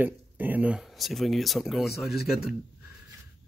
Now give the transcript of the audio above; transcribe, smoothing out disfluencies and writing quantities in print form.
And see if we can get something going. So I just got the